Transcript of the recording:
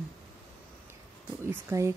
तो इसका एक।